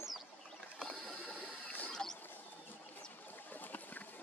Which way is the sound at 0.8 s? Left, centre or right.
Centre.